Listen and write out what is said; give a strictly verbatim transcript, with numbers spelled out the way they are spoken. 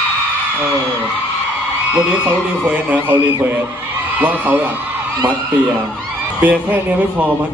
เออ วันนี้เขา request นะเขา request ว่าเขาอยากมัดเปีย เปียแค่เนี้ยไม่พอมัด